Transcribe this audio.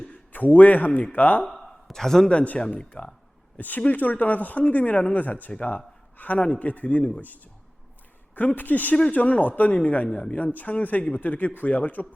교회 합니까? 자선단체 합니까? 11조를 떠나서 헌금이라는 것 자체가 하나님께 드리는 것이죠. 그럼 특히 11조는 어떤 의미가 있냐면 창세기부터 이렇게 구약을 쭉